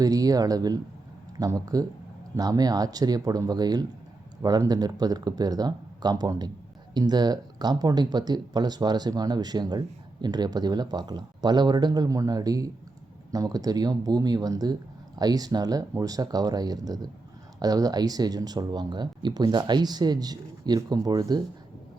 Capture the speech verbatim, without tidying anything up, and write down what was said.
பெரிய அளவில் நமக்கு நாமே ஆச்சரியப்படும் வகையில் வளர்ந்து நிற்பதற்கு பேர் தான் காம்பவுண்டிங். இந்த காம்பவுண்டிங் பற்றி பல சுவாரஸ்யமான விஷயங்கள் இன்றைய பதிவில் பார்க்கலாம். பல வருடங்கள் முன்னாடி நமக்கு தெரியும், பூமி வந்து ஐஸ்னால் முழுசாக கவர் ஆகியிருந்தது. அதாவது ஐஸ் ஏஜ்னு சொல்லுவாங்க. இப்போ இந்த ஐஸ் ஏஜ் இருக்கும் பொழுது.